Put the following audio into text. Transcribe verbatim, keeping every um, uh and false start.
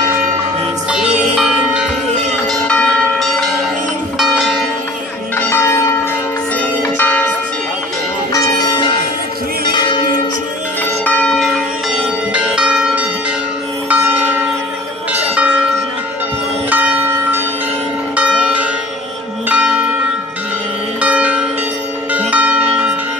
Pe Sfântul Ierarhu Daniel, sau cinstit cel de credincioși, ca pe un Dumnezeu străjător al lui Hristos, care.